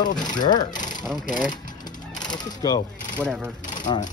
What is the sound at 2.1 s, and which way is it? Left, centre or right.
Speech, centre.